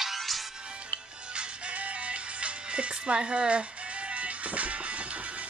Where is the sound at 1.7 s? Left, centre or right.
Right.